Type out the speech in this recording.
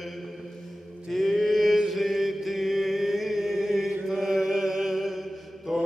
Τι ζητείτε.